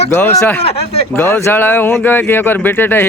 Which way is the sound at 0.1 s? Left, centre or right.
Centre.